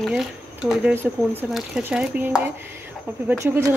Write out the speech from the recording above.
थोड़ी देर सुकून से बैठ कर चाय पियेंगे और फिर बच्चों को।